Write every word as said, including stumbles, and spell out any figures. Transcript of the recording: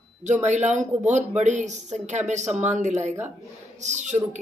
जो महिलाओं को बहुत बड़ी संख्या में सम्मान दिलाएगा, शुरू किया।